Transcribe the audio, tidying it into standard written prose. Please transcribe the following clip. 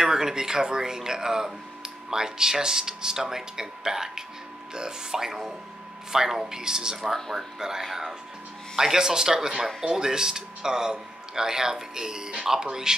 We're going to be covering my chest, stomach, and back, the final pieces of artwork that I have. I guess I'll start with my oldest. I have a Operation.